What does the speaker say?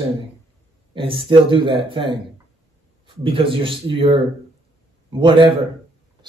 And still do that thing because you're whatever.